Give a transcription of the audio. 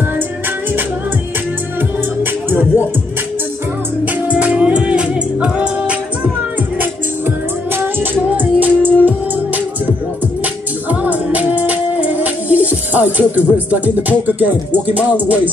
You what? I took a risk like in the poker game, walking miles away.